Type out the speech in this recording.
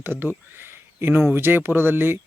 ಇನ್ನು ವಿಜಯಪುರದಲ್ಲಿ.